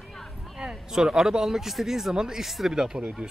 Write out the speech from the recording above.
Evet. Sonra araba almak istediğin zaman da ekstra bir daha para ödüyorsun.